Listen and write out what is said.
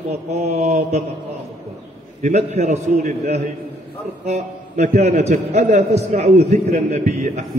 وطاب مقامكم بمدح رسول الله أرقى مكانة، ألا فاسمعوا ذكر النبي أحمد.